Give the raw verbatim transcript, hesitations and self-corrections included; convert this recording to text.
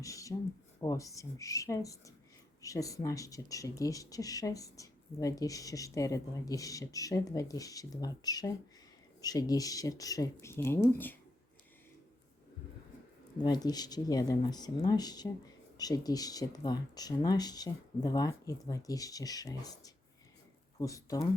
Osiem, sześć, szesnaście, trzydzieści sześć, dwadzieścia cztery, dwadzieścia trzy, dwadzieścia dwa, trzy, trzydzieści trzy, pięć, dwadzieścia jeden, osiemnaście, trzydzieści dwa, trzynaście, dwa i dwadzieścia sześć. Pusto.